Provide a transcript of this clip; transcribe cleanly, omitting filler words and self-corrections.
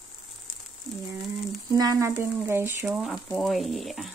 Ayan. Hinaan natin guys yung apoy.